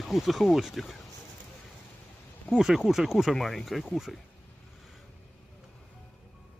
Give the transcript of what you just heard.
Куца хвостик. Кушай, кушай, кушай, маленькая, кушай.